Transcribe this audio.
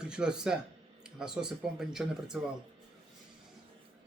Включилось все. Насоси, помпи, нічого не працювало.